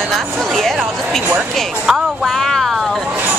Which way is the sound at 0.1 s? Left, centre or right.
Centre.